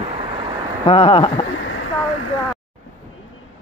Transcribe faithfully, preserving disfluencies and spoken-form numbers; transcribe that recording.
Cały.